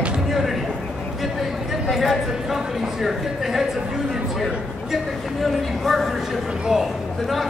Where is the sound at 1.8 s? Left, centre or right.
Centre.